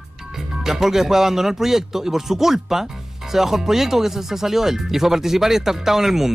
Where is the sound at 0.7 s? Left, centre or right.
Centre.